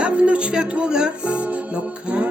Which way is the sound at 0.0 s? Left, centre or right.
Right.